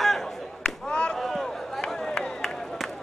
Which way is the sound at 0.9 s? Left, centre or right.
Left.